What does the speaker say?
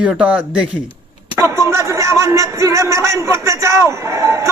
ভিডিওটা দেখি। তো তোমরা যদি আমার নেত্রীকে মেলাইন করতে চাও।